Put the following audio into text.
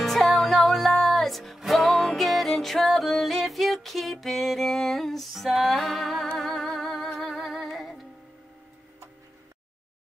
Tell no lies, won't get in trouble if you keep it inside.